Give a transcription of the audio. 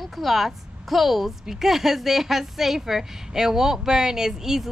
Clothes because they are safer and won't burn as easily.